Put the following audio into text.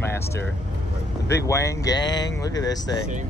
Master. The big Wang gang. Look at this thing.